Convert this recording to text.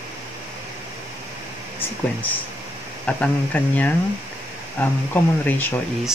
Sequence. At ang kanyang common ratio is